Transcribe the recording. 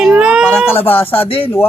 Parang kalabasa din. Wow.